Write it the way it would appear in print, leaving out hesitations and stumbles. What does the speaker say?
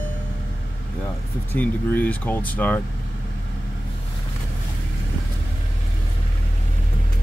Yeah, 15 degrees, cold start.